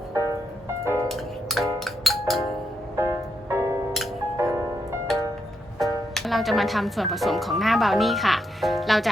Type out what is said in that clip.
เราจะมาทำส่วนผสมของหน้าบราวนี่ค่ะ เราจะ